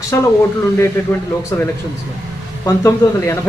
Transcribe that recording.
లక్షల ఓట్లు ఉండేటటువంటి లోక్సభ ఎలక్షన్స్లో 1980.